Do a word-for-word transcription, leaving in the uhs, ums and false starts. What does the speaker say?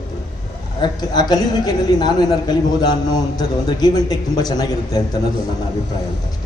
ಆ- ಆ ಕಲಿಯುವಿಕೆಯಲ್ಲಿ ನಾನು ಏನಾದ್ರು ಕಲಿಬಹುದಾ ಅನ್ನೋವಂಥದ್ದು, ಅಂದರೆ give and take ತುಂಬ ಚೆನ್ನಾಗಿರುತ್ತೆ ಅಂತ ಅನ್ನೋದು ನನ್ನ ಅಭಿಪ್ರಾಯ ಅಂತ ಅಷ್ಟೇ.